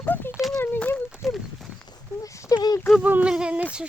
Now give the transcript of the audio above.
Що якби мене не.